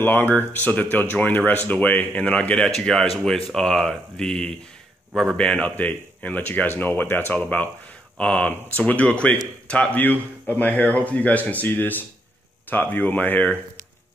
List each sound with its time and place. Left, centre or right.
0.0 s speech: left
2.6 s speech: centre
5.8 s speech: left
9.9 s speech: left